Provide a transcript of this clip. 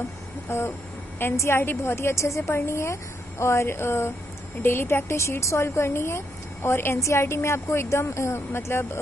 NCERT बहुत ही अच्छे से पढ़नी है और daily practice sheet solve करनी है। और NCERT में आपको एकदम मतलब।